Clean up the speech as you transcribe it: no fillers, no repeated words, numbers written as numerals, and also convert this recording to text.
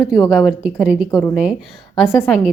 योगावरती खरेदी करू नये असं सांगितलं.